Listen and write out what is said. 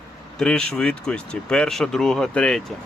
Три швидкості: перша, друга, третя.